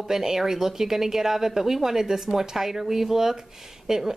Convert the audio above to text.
Open, airy look you're going to get of it, but we wanted this more tighter weave look.